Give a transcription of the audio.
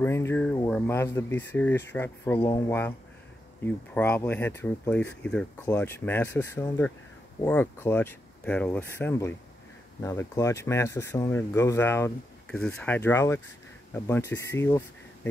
Ranger or a Mazda B Series truck for a long while, you probably had to replace either clutch master cylinder or a clutch pedal assembly. Now the clutch master cylinder goes out because it's hydraulics, a bunch of seals.